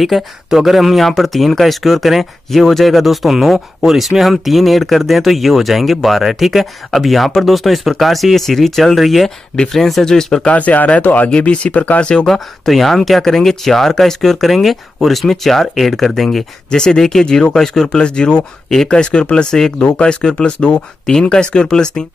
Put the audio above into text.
ठीक है। तो अगर हम यहाँ पर 3 का स्क्वायर करें ये हो जाएगा दोस्तों 9 और इसमें हम 3 ऐड कर दें तो ये हो जाएंगे 12, ठीक है। अब यहाँ पर दोस्तों इस प्रकार से ये सीरीज चल रही है, डिफरेंस है जो इस प्रकार से आ रहा है, तो आगे भी इसी प्रकार से होगा। तो यहाँ हम क्या करेंगे, 4 का स्क्वायर करेंगे और इसमें 4 ऐड कर देंगे। जैसे देखिए 0 का स्क्वायर प्लस 0, 1 का स्क्वायर प्लस 1, 2 का स्क्वायर प्लस 2, 3 का स्क्वायर प्लस 3।